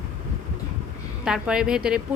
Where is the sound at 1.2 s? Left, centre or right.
Centre.